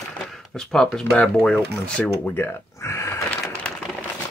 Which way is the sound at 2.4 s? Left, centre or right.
Left.